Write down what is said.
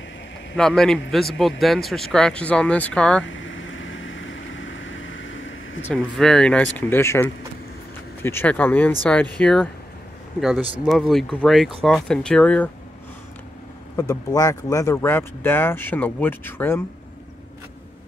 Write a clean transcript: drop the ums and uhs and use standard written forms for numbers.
Not many visible dents or scratches on this car. It's in very nice condition. If you check on the inside here, you got this lovely gray cloth interior with the black leather wrapped dash and the wood trim.